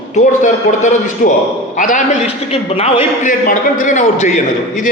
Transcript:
ತೋರಿಸ್ತಾರೆ, ಕೊಡ್ತಾ ಇರೋದು ಇಷ್ಟು. ಅದಾದಮೇಲೆ ಇಷ್ಟಕ್ಕೆ ನಾವು ಹೈಪ್ ಕ್ರಿಯೇಟ್ ಮಾಡ್ಕೊಂಡು ತಿರ್ಗಿ ನಾವು ಜೈ ಅನ್ನೋದು.